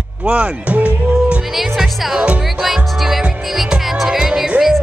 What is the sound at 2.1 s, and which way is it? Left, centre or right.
Speech, right.